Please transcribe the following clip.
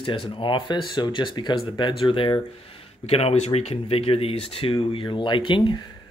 As an office, so just because the beds are there, we can always reconfigure these to your liking.